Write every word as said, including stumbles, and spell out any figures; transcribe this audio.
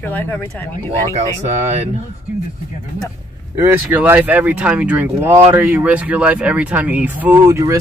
Your life every time you do Walk anything. outside. You risk your life every time you drink water. You risk your life every time you eat food. You risk